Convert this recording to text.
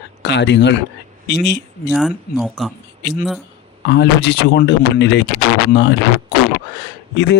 കാര്യങ്ങൾ ഇനി ഞാൻ നോക്കാം എന്ന് ആലോചിച്ചുകൊണ്ട് മുന്നിലേക്ക് പോകുന്ന രുക്കു ഇതേ.